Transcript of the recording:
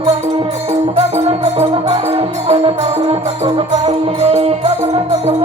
टाकला नको बाई, मला नवरा नको बाई. टाकला नको.